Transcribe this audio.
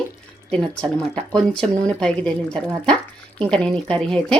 తినొచ్చు అనమాట. కొంచెం నూనె పైకి తేలిన తర్వాత ఇంకా నేను ఈ కర్రీ అయితే.